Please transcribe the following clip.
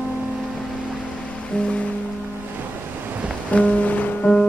(no speech)